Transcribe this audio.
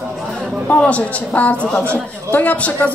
Pomożecie, bardzo dobrze. To ja przekazuję.